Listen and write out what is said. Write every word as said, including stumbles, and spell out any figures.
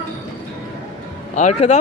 Arkadan.